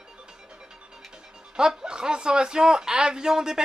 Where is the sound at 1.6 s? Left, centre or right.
Centre.